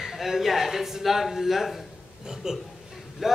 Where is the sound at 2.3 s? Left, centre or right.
Centre.